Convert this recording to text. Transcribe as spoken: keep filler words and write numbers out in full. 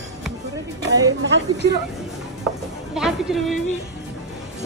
Maxaa ku jiro? Maxaa ku jiro, baby?